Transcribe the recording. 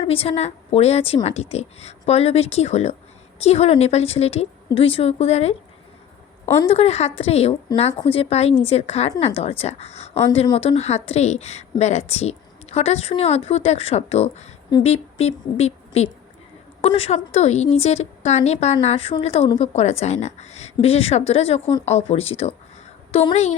বিছানা, পড়ে আছি মাটিতে। পল্লবীর কি হলো? কি হলো নেপালি ছেলেটি দুই চৌকিদারের? অন্ধকারে হাতড়েও না খুঁজে পাই নিজের খাট না দরজা। অন্ধের মতন হাতড়ে বেড়াচ্ছি। হঠাৎ শুনি অদ্ভুত এক শব্দ, beep beep beep beep. কোনো শব্দই নিজের কানে বা না শুনলে তা অনুভব করা যায় না, বিশেষ শব্দটা যখন অপরিচিত। তোমরা।